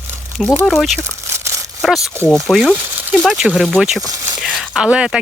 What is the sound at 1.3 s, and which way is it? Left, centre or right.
Crumpling, right.